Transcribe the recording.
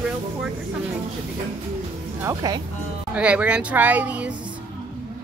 Grilled pork or something should be good. Okay. Okay, we're gonna try these.